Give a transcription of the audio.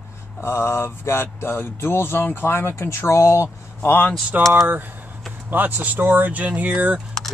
I've got dual zone climate control, OnStar, lots of storage in here.